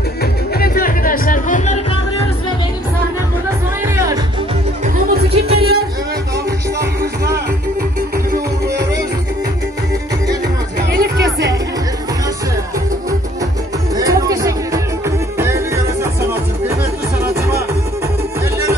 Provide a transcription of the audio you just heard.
Evet arkadaşlar, kolları kaldırıyoruz ve benim sahnem burada sona eriyor. Komutu kim veriyor? Evet, alkışlarımızla kimi uğurluyoruz? Elif Hoca. Elif Köse. Elif Köse. Çok teşekkür ederim. Değerli yöresel sanatçı, kıymetli sanatçılar.